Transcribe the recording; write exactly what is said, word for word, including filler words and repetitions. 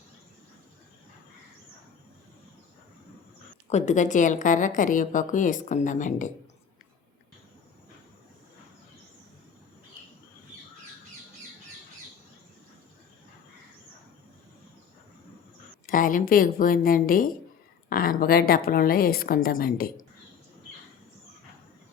కొద్దిగా జీలకర్ర, కరివేపాకు వేసుకుందామండి. తాలింపు ఎగిపోయిందండి. ఆనపకాయ డప్పలంలో వేసుకుందామండి.